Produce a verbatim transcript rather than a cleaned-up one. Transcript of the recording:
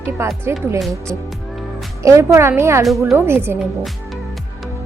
একটি পাত্রে তুলে নিচ্ছি। এরপর আমি আলুগুলো ভেজে নেব।